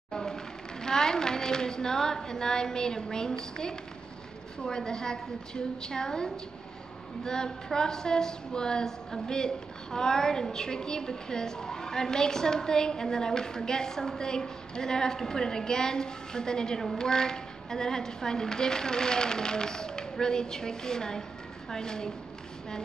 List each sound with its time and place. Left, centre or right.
0.1 s a woman's voice: centre